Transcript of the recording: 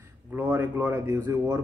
Glória, glória a Deus. Eu oro.